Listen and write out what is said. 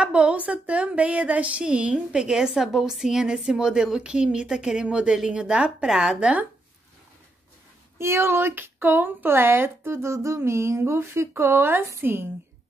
A bolsa também é da Shein, peguei essa bolsinha nesse modelo que imita aquele modelinho da Prada. E o look completo do domingo ficou assim.